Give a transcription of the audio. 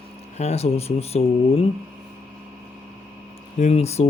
5000 10